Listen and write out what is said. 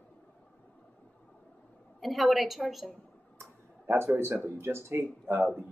And how would I charge them? That's very simple. You just take the